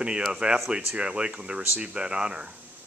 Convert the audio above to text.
Of athletes here at Lakeland to receive that honor.